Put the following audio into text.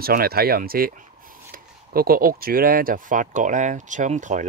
上嚟睇又唔知。嗰個屋主咧就發覺咧窗台。